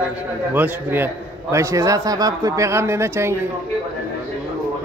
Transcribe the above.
बहुत शुक्रिया। भाई शहजाद साहब, आप कोई पैगाम देना चाहेंगे?